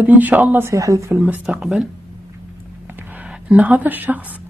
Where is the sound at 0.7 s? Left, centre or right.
Right.